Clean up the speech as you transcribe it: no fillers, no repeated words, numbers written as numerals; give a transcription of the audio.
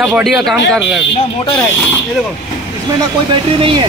Body का काम कर रहा है ना मोटर है, ये देखो इसमें ना कोई बैटरी नहीं है।